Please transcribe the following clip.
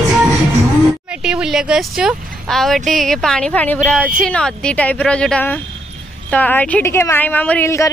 ଏଠି ବୁଲିବାକୁ ଆସିଛୁ ଆଉ ଏଠି ପାଣି ଫାଣି ପୁରା ଅଛି, ନଦୀ ଟାଇପର ଯୋଉଟା। ତ ଏଠି ଟିକେ ମାଇଁ ମାମୁଁ ରିଲ୍।